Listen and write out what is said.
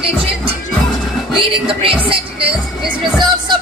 Leading the brave sentinels is Reserve Sub.